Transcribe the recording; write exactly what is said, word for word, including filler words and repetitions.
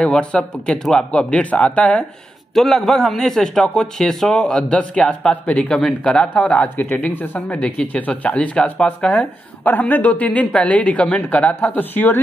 WhatsApp के through आपको updates आता है। तो लगभग हमने इस स्टॉक को छह सौ दस के आसपास पे रिकमेंड करा था और आज के ट्रेडिंग सेशन में देखिए छह सौ चालीस के आसपास का है और हमने दो तीन दिन पहले ही रिकमेंड करा था। तो श्योरली।